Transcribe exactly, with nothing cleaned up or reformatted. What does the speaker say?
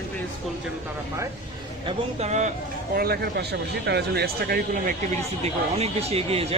School যেন তারা পায় এবং তারা পড়ালেখার পাশাপাশি তারা যেন এক্সট্রা কারিকুলাম অ্যাক্টিভিটিসের দিকে অনেক বেশি এগিয়ে যায়।